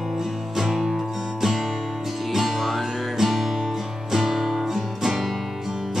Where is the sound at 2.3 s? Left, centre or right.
Centre.